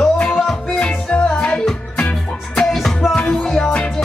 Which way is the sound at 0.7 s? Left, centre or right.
Left.